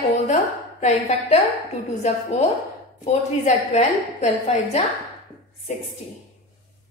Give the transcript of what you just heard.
All the prime factor, 2 2s are 4, 4 3s are 12, 12 5s are 60.